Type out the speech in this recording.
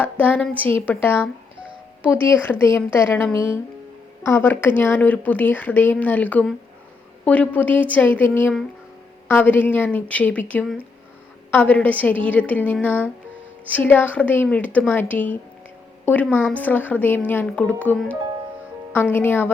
വാഗ്ദാനം ചെയ്യപ്പെട്ട പുതിയ ഹൃദയം തരണമേ. അവർക്ക് ഞാൻ ഒരു പുതിയ ഹൃദയം നൽകും. ഒരു പുതിയ ചൈതന്യം അവരിൽ ഞാൻ നിക്ഷേപിക്കും. അവരുടെ ശരീരത്തിൽ നിന്ന് ശിലാഹൃദയം എടുത്തു മാറ്റി ഒരു മാംസള ഹൃദയം ഞാൻ കൊടുക്കും. അങ്ങനെ അവർ